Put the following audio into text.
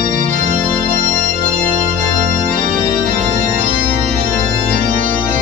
(no speech)